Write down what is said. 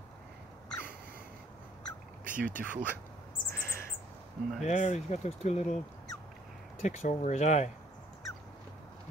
Beautiful. Nice. Yeah, he's got those two little ticks over his eye.